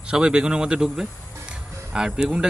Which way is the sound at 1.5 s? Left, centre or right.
Centre.